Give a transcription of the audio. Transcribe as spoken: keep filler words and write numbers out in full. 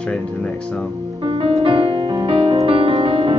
Straight into the next song.